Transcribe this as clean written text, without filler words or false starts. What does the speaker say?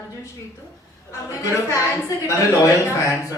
അർജുൻ ശ്രീതു. അങ്ങനെ അവർക്കൊരു ഫാൻസ് നല്ല ലോയൽ ഫാൻസ്.